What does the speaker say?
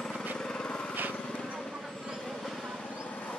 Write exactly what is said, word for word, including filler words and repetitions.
(no speech)